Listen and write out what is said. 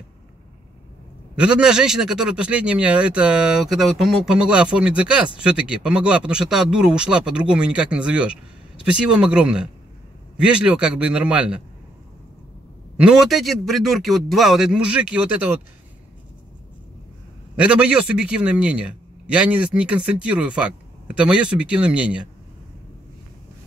Вот одна женщина, которая последняя меня, это, когда вот помогла оформить заказ, все-таки помогла, потому что та дура ушла, по-другому ее никак не назовешь. Спасибо вам огромное. Вежливо как бы и нормально. Ну вот эти придурки, вот два, вот этот мужик и вот это вот. Это мое субъективное мнение. Я не констатирую факт. Это мое субъективное мнение.